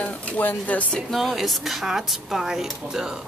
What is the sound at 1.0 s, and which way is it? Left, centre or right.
Speech, centre.